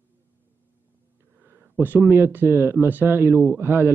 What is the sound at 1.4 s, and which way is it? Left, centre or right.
Speech, right.